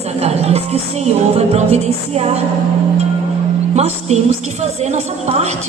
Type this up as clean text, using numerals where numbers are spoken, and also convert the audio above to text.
Zacarias, que o Senhor vai providenciar. Mas temos que fazer nossa parte.